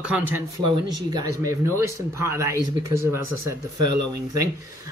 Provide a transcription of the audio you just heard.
Content flowing, as you guys may have noticed, and part of that is because of, as I said, the furloughing thing.